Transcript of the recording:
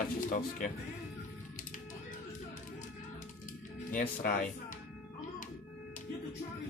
Rasistowskie. Nie sraj.